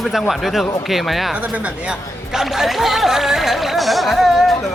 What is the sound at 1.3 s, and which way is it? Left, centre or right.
Speech, right.